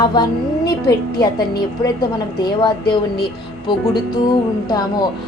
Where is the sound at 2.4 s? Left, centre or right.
Centre.